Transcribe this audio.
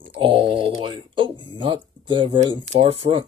All the way. Oh, not that very far front.